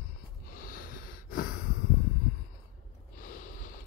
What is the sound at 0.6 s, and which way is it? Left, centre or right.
Snort, left.